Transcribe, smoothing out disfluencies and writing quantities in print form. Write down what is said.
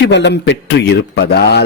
பலம் பெற்று இருப்பதால்.